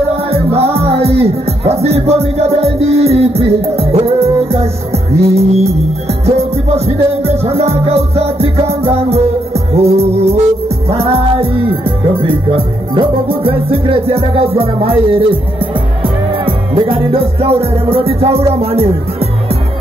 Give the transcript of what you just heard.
Mai vasipo ndingadai ndiripi? Oh gosh, tsotsi pazvinenge zvanaka usatikanganwe. Oh, mai ndopika ndombokudzai secret yandakaudzwa namai here? Ndikati ndozvitaura here? Munotitaura mhani.